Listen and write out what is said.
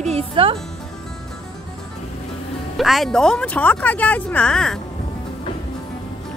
있어? 아이, 너무 정확하게 하지 마.